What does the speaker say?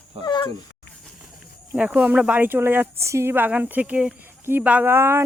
হ্যাঁ, চলো। দেখো আমরা বাড়ি চলে যাচ্ছি বাগান থেকে। কি বাগান!